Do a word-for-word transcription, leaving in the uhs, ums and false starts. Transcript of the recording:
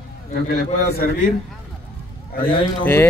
Lo que le pueda servir. Ahí hay unos.